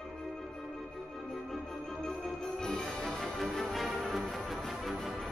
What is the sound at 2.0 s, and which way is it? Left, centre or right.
Music, centre.